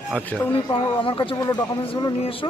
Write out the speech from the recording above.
তো উনি আমার কাছে বললো ডকুমেন্টসগুলো নিয়ে এসো।